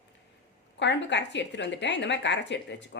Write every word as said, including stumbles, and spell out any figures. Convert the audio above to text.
குழம்பு கரைச்சி எடுத்துகிட்டு வந்துட்டேன். இந்த மாதிரி கரைச்சி எடுத்து வச்சுக்கோங்க.